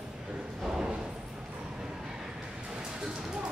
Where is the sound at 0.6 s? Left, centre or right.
Centre.